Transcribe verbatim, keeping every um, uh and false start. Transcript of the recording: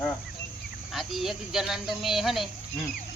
હા. આથી એક જણાને તો મેં હે ને. હમ.